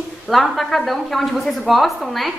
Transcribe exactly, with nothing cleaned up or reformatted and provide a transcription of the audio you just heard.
Lá no Atacadão, que é onde vocês gostam, né?